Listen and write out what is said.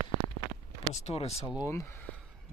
Просторий салон.